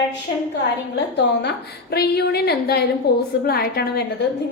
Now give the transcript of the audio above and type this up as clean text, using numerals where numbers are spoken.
Attraction കാര്യങ്ങൾ തോന്നാം. Reunion എന്തായാലും പോസിബിൾ ആയിട്ടാണ് വരുന്നത്.